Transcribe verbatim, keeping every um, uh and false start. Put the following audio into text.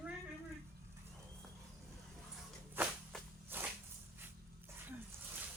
มาหันมา